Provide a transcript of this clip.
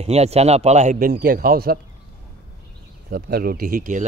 हियाँ चना पड़ा है बिन के खाओ सब, सबका रोटी ही केला।